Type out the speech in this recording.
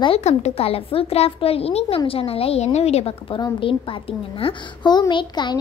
Welcome to colourful craft world. இன்றைக்கி நம்ம சேனலில் என்ன வீடியோ பார்க்க போகிறோம் அப்படின்னு பார்த்தீங்கன்னா, ஹோம்மேட்.